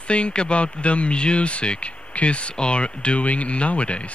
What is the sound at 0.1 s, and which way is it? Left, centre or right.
Speech, left.